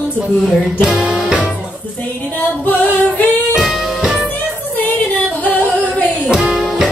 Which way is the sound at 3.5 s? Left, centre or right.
Centre.